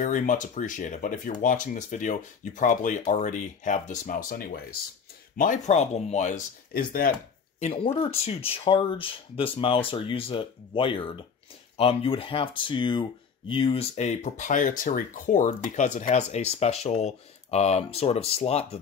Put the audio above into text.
Very much appreciate it. But if you're watching this video, you probably already have this mouse anyways. My problem is that in order to charge this mouse or use it wired, you would have to use a proprietary cord because it has a special sort of slot that